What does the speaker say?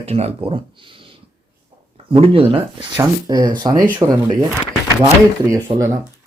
ஏற்றினால் போகிறோம். முடிஞ்சதுன்னா சனீஸ்வரனுடைய காயத்ரியை சொல்லலாம்.